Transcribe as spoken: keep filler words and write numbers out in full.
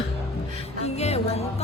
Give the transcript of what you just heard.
이게 원가.